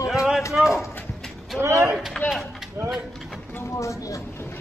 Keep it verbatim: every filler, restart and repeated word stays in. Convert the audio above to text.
Yeah, right, go. All right. Yeah. All right. No more again.